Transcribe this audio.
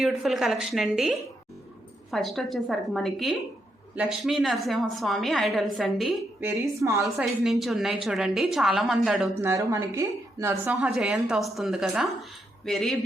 Beautiful collection అండి. First వచ్చేసరికి మనకి లక్ష్మీ నరసింహస్వామి ఐడల్స్ అండి. Very small size నుంచి ఉన్నాయి చూడండి. చాలా మంది అడుగుతున్నారు. మనకి నరసింహ జయంతి వస్తుంది కదా, వెరీ.